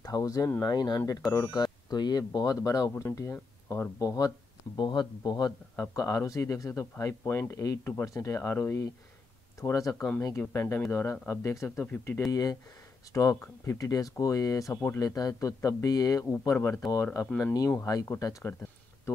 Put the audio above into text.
1900 करोड़ का। तो ये बहुत बड़ा अपॉर्चुनिटी है और बहुत बहुत बहुत आपका ROC देख सकते हो 5.82% है, ROE थोड़ा सा कम है कि पेंडेमिक द्वारा। आप देख सकते हो 50 डे ये स्टॉक 50 डेज को ये सपोर्ट लेता है तो तब भी ये ऊपर बढ़ता है और अपना न्यू हाई को टच करता है। तो।